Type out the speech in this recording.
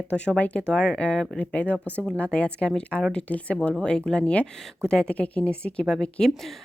তো সবাইকে তো আর রিপ্লাই দেওয়া পসিবল না, তাই আজকে আমি আরও ডিটেলসে বলবো এইগুলা নিয়ে, কোথায় থেকে কিনেছি, কিভাবে কি।